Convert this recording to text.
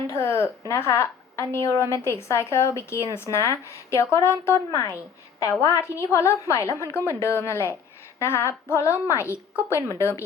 เถอะนะคะ A new romantic cycle begins นะ เดี๋ยวก็เริ่มต้นใหม่ แต่ว่าทีนี้พอเริ่มใหม่แล้วมันก็เหมือนเดิมนั่นแหละนะคะ พอเริ่มใหม่อีกก็เป็นเหมือนเดิมอีก